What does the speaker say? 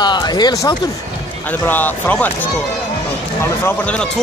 Vel sáttur? Þetta er bara frábært sko. Alveg frábært að vinna.